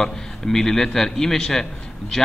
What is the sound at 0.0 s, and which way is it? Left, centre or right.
A man's voice, centre.